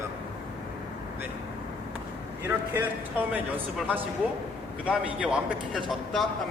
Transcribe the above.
네, 이렇게 처음에 연습을 하시고 그 다음에 이게 완벽해졌다.